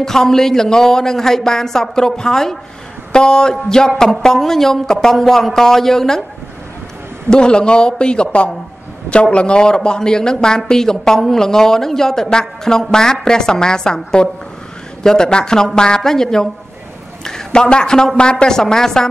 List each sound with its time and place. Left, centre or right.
0.0 s a man's voice: centre
3.1 s a sound: centre
4.2 s a man's voice: centre
7.2 s a man's voice: centre
18.6 s a man's voice: centre